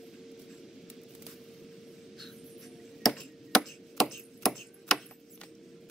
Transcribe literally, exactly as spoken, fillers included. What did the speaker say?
(no speech)